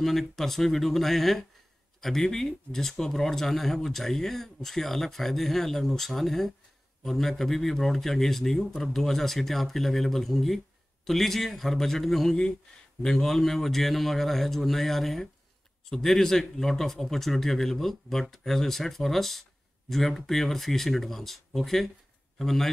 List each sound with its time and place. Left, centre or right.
0.0 s speech: centre